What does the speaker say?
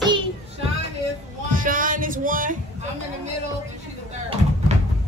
Sean is one. Sean is one. I'm in the middle and she's the third.